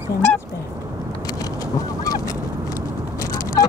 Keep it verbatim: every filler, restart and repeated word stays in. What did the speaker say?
Sam is back.